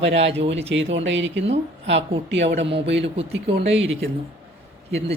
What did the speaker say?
അവരാ ജോലി ചെയ്തുകൊണ്ടേയിരിക്കുന്നു. ആ കുട്ടി അവിടെ മൊബൈൽ കുത്തിക്കൊണ്ടേയിരിക്കുന്നു. എന്ത്?